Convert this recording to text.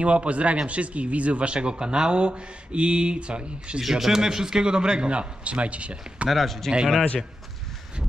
Miło, pozdrawiam wszystkich widzów waszego kanału i co? I wszystkiego dobrego. Życzymy wszystkiego dobrego. No, trzymajcie się. Na razie, dzięki. Hej. Na razie.